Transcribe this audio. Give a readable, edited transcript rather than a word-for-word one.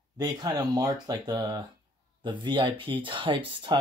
They kind of marked like the VIP type style.